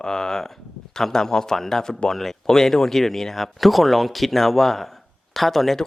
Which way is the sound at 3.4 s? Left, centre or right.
Centre.